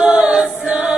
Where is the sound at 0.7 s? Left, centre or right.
Centre.